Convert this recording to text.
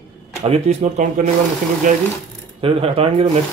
अब ये 30 note count करने के बाद मशीन रुक जाएगी, फिर हटाएंगे तो नेक्स्ट।